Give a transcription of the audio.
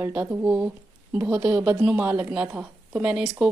तो वो बहुत बदनुमा लगना था, तो मैंने इसको।